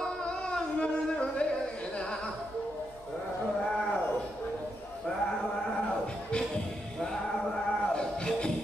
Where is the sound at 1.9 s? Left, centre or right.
Centre.